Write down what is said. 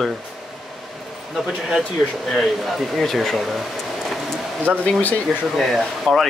No, put your head to your shoulder. There you go. Ear to your shoulder. Is that the thing we say? Ear to your shoulder? Yeah. Alrighty.